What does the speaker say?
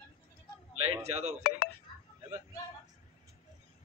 Light ज्यादा हो जाएगी, है ना।